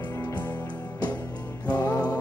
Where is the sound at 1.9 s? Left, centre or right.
Left.